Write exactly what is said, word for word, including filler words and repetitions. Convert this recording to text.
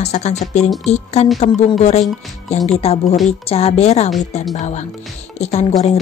Masakan sepiring ikan kembung goreng yang ditaburi cabai rawit dan bawang. Ikan goreng.